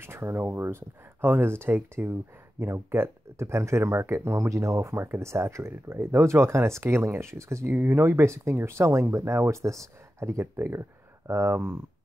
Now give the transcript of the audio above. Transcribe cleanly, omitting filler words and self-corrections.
Turnovers, and how long does it take to, get to penetrate a market, and when would you know if a market is saturated, right? Those are all kind of scaling issues because you know your basic thing you're selling, but now it's this, how do you get bigger?